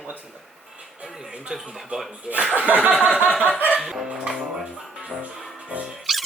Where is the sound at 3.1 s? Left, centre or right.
Right.